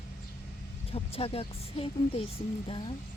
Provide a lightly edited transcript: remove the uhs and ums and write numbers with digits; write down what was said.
겹착약 세 군데 있습니다.